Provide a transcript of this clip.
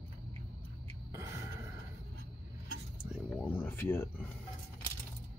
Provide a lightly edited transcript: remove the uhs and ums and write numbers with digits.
Ain't warm enough yet.